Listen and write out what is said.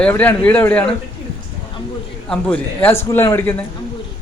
എവിടെയാണ് വീട്? എവിടെയാണ്? അമ്പൂരി. ഏത് സ്കൂളിലാണ് പഠിക്കുന്നത്?